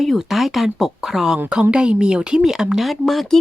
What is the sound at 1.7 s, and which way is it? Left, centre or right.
Speech, centre.